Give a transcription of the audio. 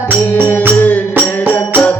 रे।